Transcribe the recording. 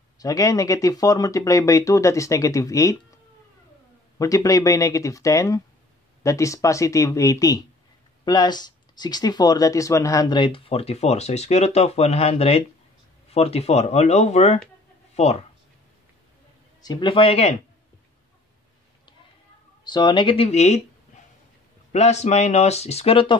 So again, negative 4 multiplied by 2, that is negative 8. Multiplied by negative 10, that is positive 80. Plus 64, that is 144. So square root of 144 all over 4. Simplify again. So negative 8 plus minus square root of